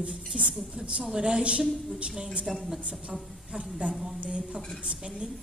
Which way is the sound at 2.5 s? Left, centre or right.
Centre.